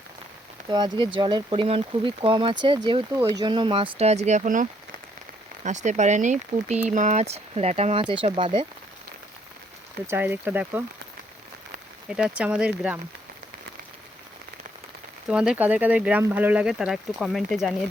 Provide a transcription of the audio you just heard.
তো আজকে জলের পরিমাণ খুবই কম আছে যেহেতু, ওই জন্য মাছটা আজকে এখনও আসতে পারেনি। পুঁটি মাছ, ল্যাটা মাছ এসব বাদে। তো চারিদিকটা দেখো, এটা হচ্ছে আমাদের গ্রাম। তোমাদের কাদের কাদের গ্রাম ভালো লাগে তারা একটু কমেন্টে জানিয়ে।